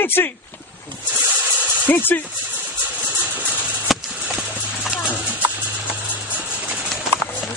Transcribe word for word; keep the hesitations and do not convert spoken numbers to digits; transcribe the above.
Nchi. Nchi.